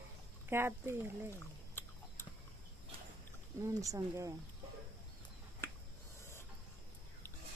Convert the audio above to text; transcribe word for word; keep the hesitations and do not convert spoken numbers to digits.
କାତି ହେଲେ ନୁନ୍ ସଙ୍ଗେ।